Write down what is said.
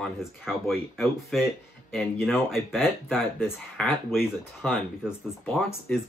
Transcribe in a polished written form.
On his cowboy outfit. And you know, I bet that this hat weighs a ton because this box is